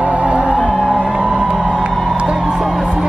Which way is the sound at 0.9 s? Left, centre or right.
Right.